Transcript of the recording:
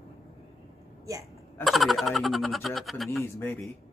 Yeah. Actually, I'm Japanese, maybe.